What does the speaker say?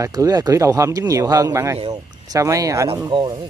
Cưỡi đầu hôm chín nhiều hơn bạn ơi. Sao mấy ảnh khô.